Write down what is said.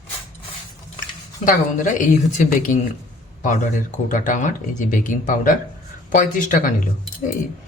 দেখো বন্ধুরা, এই হচ্ছে বেকিং পাউডারের কৌটাটা আমার। এই যে বেকিং পাউডার 35 টাকা নিল। এই।